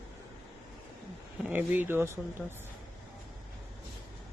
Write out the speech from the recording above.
এই ভিডিও চলতেছে।